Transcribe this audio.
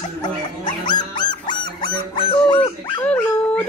Oh, hello.